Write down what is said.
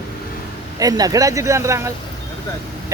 என்ன கிடைச்சிட்டு தான்றாங்க.